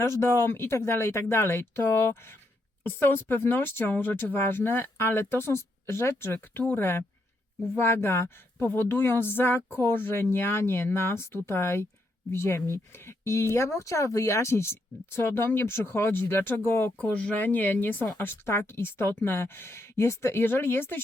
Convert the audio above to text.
Nasz dom i tak dalej, i tak dalej. To są z pewnością rzeczy ważne, ale to są rzeczy, które, uwaga, powodują zakorzenianie nas tutaj w ziemi. I ja bym chciała wyjaśnić, co do mnie przychodzi, dlaczego korzenie nie są aż tak istotne. Jeżeli jesteś